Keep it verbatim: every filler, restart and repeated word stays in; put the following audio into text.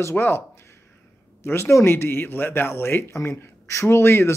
As well. There's no need to eat that late. I mean, truly, this